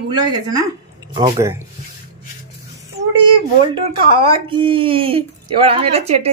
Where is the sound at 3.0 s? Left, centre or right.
Right.